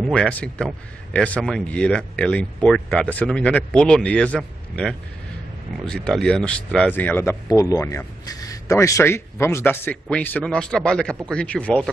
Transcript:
Essa. Então, essa mangueira, ela é importada. Se eu não me engano, é polonesa, né? Os italianos trazem ela da Polônia. Então é isso aí, vamos dar sequência no nosso trabalho. Daqui a pouco a gente volta.